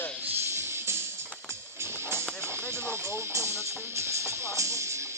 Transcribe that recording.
Maybe a little gold coming up too. It's possible.